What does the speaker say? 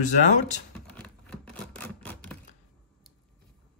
Out.